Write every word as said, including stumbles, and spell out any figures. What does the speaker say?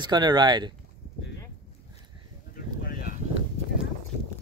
Gonna ride.